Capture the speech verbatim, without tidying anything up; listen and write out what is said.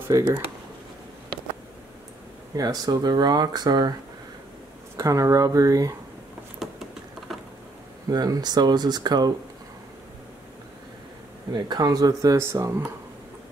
Figure. Yeah, so the rocks are kind of rubbery. Then so is his coat. And it comes with this um,